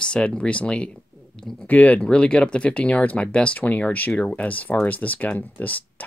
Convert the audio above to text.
Said recently, good, really good up to 15 yards. My best 20-yard shooter as far as this gun, this